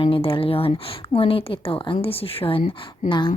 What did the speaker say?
De Leon. Ngunit ito ang desisyon ng